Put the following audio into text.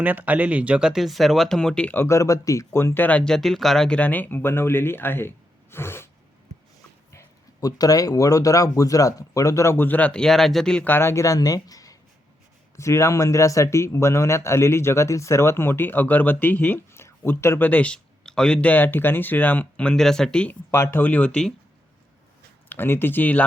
आलेली जगातील सर्वात मोठी अगरबत्ती कोणत्या राज्यातील कारागिराने बनवलेली आहे? उत्तर आहे वडोदरा, गुजरात. वडोदरा, गुजरात या राज्यातील कारागिरांनी श्रीराम मंदिरासाठी बनवण्यात आलेली जगातील सर्वात मोठी अगरबत्ती ही उत्तर प्रदेश, अयोध्या या ठिकाणी श्रीराम मंदिरासाठी पाठवली होती आणि तिची.